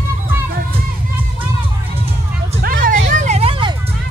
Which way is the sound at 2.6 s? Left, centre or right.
Right.